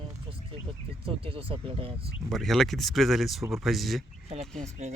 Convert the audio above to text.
35, 32, चौथीस दिवसा प्लॉट आहे आज. बरं, ह्याला किती स्प्रे झाले सुपर 5Gचे? त्याला तीन स्प्रे.